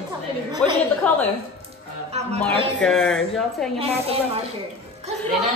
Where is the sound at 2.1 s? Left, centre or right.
Right.